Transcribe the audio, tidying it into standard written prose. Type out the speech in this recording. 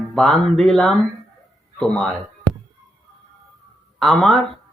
বান্দিলাম তোমায়। আমার।